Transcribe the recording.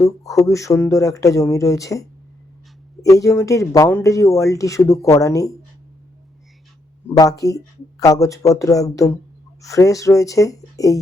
খুবই সুন্দর একটা জমি রয়েছে। এই জমিটির বাউন্ডারি ওয়ালটি শুধু করা নেই, বাকি কাগজপত্র একদম ফ্রেশ রয়েছে। এই।